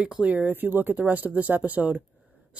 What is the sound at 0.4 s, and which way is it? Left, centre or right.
Speech, right.